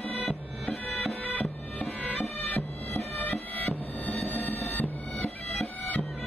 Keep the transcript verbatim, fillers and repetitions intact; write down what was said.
(no speech)